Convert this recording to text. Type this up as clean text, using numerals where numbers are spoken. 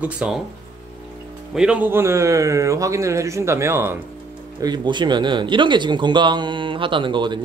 극성 뭐 이런 부분을 확인을 해주신다면 여기 보시면은 이런 게 지금 건강하다는 거거든요.